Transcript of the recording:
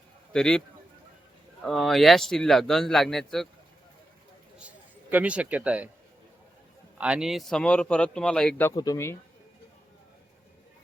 तरी या स्टीलला गंज लागण्याचं कमी शक्यता आहे. आणि समोर परत तुम्हाला एक दाखवतो मी.